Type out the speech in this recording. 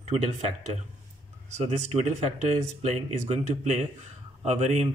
Twaddell factor. So this Tweddle factor is going to play a very